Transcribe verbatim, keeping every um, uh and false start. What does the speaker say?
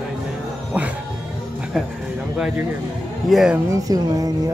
Hey, man. I'm glad you're here, man. Yeah, me too, man. Yeah.